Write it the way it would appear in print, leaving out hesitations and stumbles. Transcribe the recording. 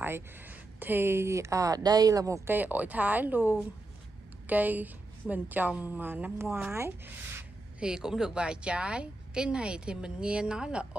Thì đây là một cây ổi Thái luôn, cây mình trồng năm ngoái thì cũng được vài trái. Cái này thì mình nghe nói là.